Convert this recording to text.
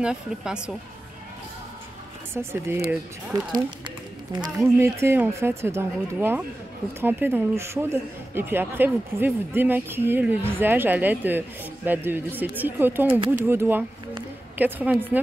Le pinceau. Ça, c'est du coton. Donc, vous le mettez en fait dans vos doigts, vous le trempez dans l'eau chaude et puis après vous pouvez vous démaquiller le visage à l'aide de ces petits cotons au bout de vos doigts. 99.